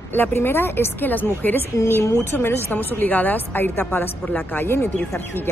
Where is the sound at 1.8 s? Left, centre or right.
Left.